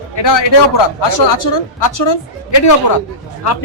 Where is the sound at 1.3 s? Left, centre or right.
Left.